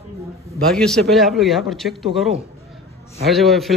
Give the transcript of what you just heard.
बाकी उससे पहले आप लोग यहाँ पर चेक तो करो, हर जगह।